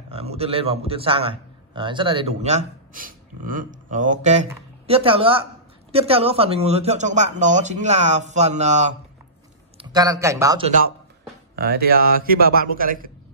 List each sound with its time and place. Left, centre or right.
0.1 s a man's voice: centre
11.5 s speech: right